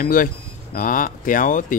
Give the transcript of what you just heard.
20. Đó, kéo tỷ.